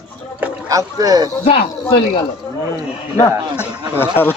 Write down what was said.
আস্তে। যা চলে গেল। না।